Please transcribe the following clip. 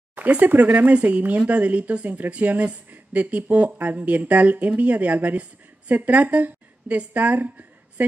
Este programa de seguimiento a delitos e infracciones de tipo ambiental en Villa de Álvarez se trata de estar